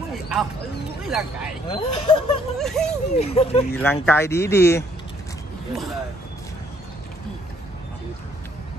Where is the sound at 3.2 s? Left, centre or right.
Centre.